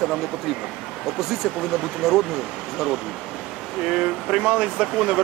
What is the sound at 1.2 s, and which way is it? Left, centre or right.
Speech, centre.